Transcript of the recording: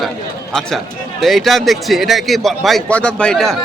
আচ্ছা, তো এইটা দেখছি, এটা কি ভাই কয় দাঁত ভাই এটা?